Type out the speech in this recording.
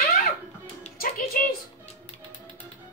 Ah! Chuck E. Cheese!